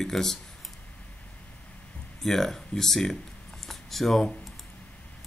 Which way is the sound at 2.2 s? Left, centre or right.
Centre.